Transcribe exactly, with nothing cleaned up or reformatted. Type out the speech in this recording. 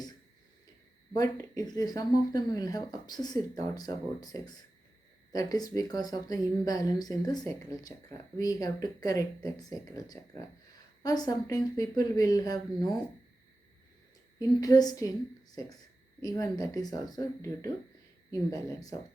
But if they, some of them will have obsessive thoughts about sex, that is because of the imbalance in the sacral chakra. We have to correct that sacral chakra. Or sometimes people will have no interest in sex. Even that is also due to imbalance of.